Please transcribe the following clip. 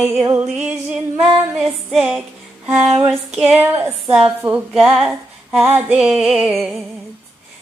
Illusion, my mistake. I was careless, I forgot I did.